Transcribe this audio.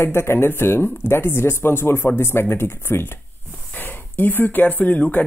The candle flame that is responsible for this magnetic field. If you carefully look at